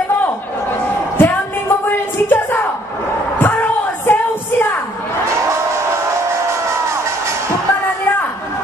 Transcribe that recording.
대한민국을 지켜서 바로 세웁시다. 뿐만 아니라.